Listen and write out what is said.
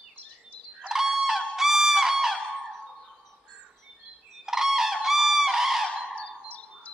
(no speech)